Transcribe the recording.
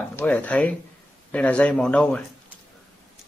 Có thể thấy đây là dây màu nâu này.